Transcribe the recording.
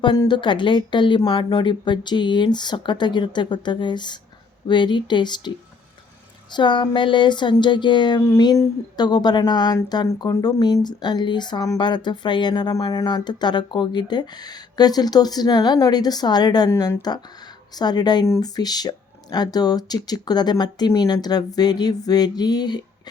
ಬಂದು ಕಡಲೆ ಹಿಟ್ಟಲ್ಲಿ ಮಾಡಿ ನೋಡಿ ಬಜ್ಜಿ, ಏನು ಸಖತ್ತಾಗಿರುತ್ತೆ ಗೊತ್ತಾ guys, very tasty. So ಆಮೇಲೆ ಸಂಜೆಗೆ ಮೀನು ತೊಗೊಬರೋಣ ಅಂತ ಅಂದ್ಕೊಂಡು ಮೀನು ಅಲ್ಲಿ ಸಾಂಬಾರು ಅಥವಾ ಫ್ರೈ ಏನಾರ ಮಾಡೋಣ ಅಂತ ತರಕ್ಕೆ ಹೋಗಿದ್ದೆ ಗೈಸ್. ಇಲ್ಲಿ ತೋರಿಸಿದ್ನಲ್ಲ ನೋಡಿ, ಇದು ಸಾರಿಡನ್ ಅಂತ, ಸಾರಿಡೈನ್ ಫಿಶ್. ಅದು ಚಿಕ್ಕ ಚಿಕ್ಕದು, ಅದೇ ಮತ್ತಿ ಮೀನು ಅಂತಾರೆ. Very very.